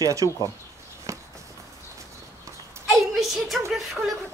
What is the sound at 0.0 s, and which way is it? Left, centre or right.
Speech, right.